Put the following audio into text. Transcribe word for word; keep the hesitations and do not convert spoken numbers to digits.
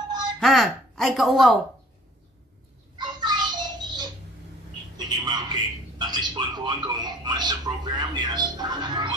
Ha? Ay kauwaw. Sige, ma'am, kay at least po po kung mas sa program niya.